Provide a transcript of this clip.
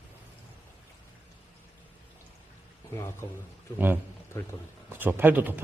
그냥 아까보다 좀 덜 떨어져. 그쵸. 팔도 더.